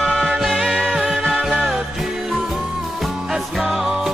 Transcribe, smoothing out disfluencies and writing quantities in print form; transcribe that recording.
Darling, I loved you as long.